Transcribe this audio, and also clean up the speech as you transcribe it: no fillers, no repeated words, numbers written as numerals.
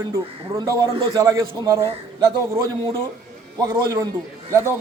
2. ఇప్పుడు రెండో వారం డోసు ఎలాగ వేసుకున్నారో, లేకపోతే ఒక రోజు 3, ఒక రోజు 2, లేకపోతే.